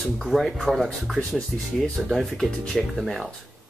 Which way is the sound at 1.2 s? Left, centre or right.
Centre.